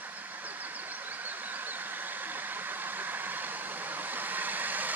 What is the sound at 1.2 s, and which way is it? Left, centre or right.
Vehicle, right.